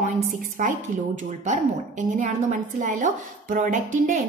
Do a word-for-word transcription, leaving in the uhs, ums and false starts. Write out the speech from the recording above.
Point six five kilo joule per mole. എങ്ങനെയാണെന്ന് മനസ്സിലായല്ലോ? പ്രോഡക്റ്റിന്റെ.